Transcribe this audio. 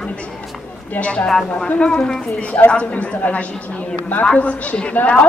Mit der Startnummer 55 aus dem österreichischen Team Markus Schiffner.